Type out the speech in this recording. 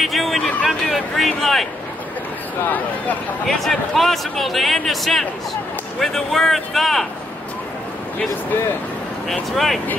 You do when you come to a green light? Stop. Is it possible to end a sentence with the word "the"? You just did. That's right.